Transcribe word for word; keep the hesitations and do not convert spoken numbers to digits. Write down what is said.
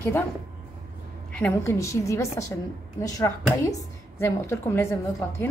كده. إحنا ممكن نشيل دي بس عشان نشرح كويس. زي ما قلت لكم لازم نضغط هنا.